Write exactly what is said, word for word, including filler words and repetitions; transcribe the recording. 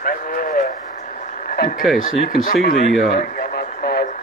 Okay, so you can see the uh,